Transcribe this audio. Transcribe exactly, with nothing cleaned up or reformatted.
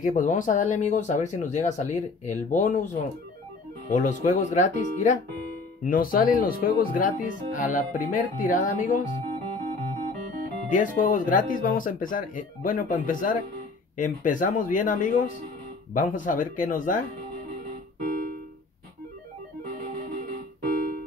Que pues vamos a darle, amigos, a ver si nos llega a salir el bonus o, o los juegos gratis. Mira, nos salen los juegos gratis a la primer tirada, amigos. diez juegos gratis. Vamos a empezar. Eh, bueno, para empezar, empezamos bien, amigos. Vamos a ver qué nos da.